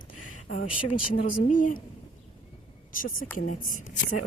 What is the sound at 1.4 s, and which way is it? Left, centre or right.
Speech, left.